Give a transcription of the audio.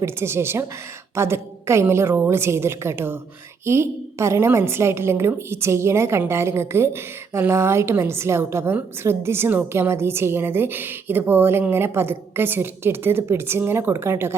പിടിച്ച ശേഷം പതുക്കെ അതിന്മേൽ റോള് ചെയ്തെടുക്കുക കേട്ടോ. ഈ പറയണ മനസ്സിലായിട്ടില്ലെങ്കിലും ഈ ചെയ്യണ കണ്ടാൽ നിങ്ങൾക്ക് നന്നായിട്ട് മനസ്സിലാവും കേട്ടോ. അപ്പം ശ്രദ്ധിച്ച് നോക്കിയാൽ മതി ചെയ്യണത്. ഇതുപോലെ ഇങ്ങനെ പതുക്കെ ചുരുട്ടിയെടുത്ത് ഇത് പിടിച്ചിങ്ങനെ കൊടുക്കണം കേട്ടോ.